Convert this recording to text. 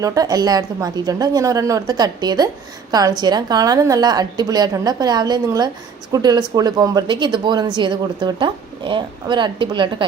എല്ലായിടത്തും മാറ്റിയിട്ടുണ്ട്. ഞാൻ ഒരെണ്ണം എടുത്ത് കട്ട് ചെയ്ത് കാണിച്ചു തരാം. കാണാനും നല്ല അടിപൊളിയായിട്ടുണ്ട്. അപ്പോൾ രാവിലെ നിങ്ങൾ കുട്ടികൾ സ്കൂളിൽ പോകുമ്പോഴത്തേക്ക് ഇതുപോലെ ഒന്ന് ചെയ്ത് കൊടുത്തു വിട്ടാൽ അവർ അടിപൊളിയായിട്ട്.